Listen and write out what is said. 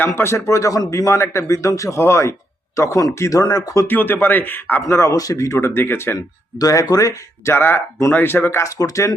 ক্যাম্পাসের পরে যখন বিমান একটা বিধ্বংসী হয় তখন কি ধরনের ক্ষতি হতে পারে আপনারা অবশ্যই ভিডিওটা দেখেছেন। দয়া করে যারা ডোনার হিসাবে কাজ করছেন।